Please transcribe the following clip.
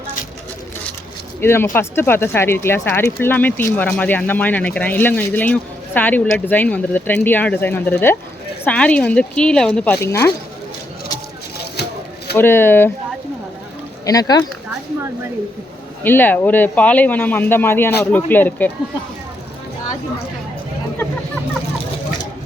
இது நம்ம ஃபஸ்ட்டு பார்த்த saree இருக்கு இல்லையா, saree ஃபுல்லாமே தீம் வர மாதிரி அந்த மாதிரி நினைக்கிறேன். இல்லைங்க, இதுலேயும் saree உள்ள டிசைன் வந்துடுது, ட்ரெண்டியான டிசைன் வந்துடுது. Saree வந்து கீழே வந்து பார்த்திங்கன்னா ஒரு எனக்கா இல்லை, ஒரு பாலைவனம் அந்த மாதிரியான ஒரு லுக்கில் இருக்குது.